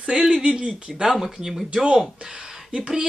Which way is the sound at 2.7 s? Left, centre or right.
Right.